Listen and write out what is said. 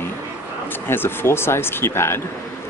It has a full-size keypad.